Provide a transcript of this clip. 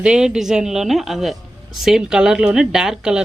అదే డిజైన్లోనే, అదే సేమ్ కలర్లోనే డార్క్ కలర్.